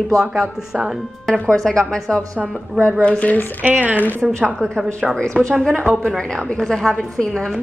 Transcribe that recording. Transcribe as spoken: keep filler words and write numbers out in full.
Block out the sun. And of course I got myself some red roses and some chocolate covered strawberries, which I'm gonna open right now because I haven't seen them.